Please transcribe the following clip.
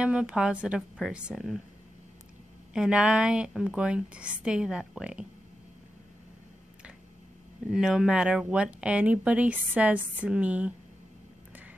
Am a positive person, and I am going to stay that way. No matter what anybody says to me.